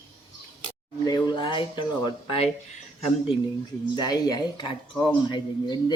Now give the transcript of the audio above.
เลวร้ายตลอดไป ทำสิ่งหนึ่งสิ่งใดอย่าให้ขัดข้อง ให้ได้เงิน